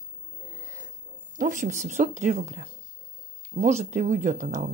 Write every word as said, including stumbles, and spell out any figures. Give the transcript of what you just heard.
В общем, семьсот три рубля. Может, и уйдет она у меня.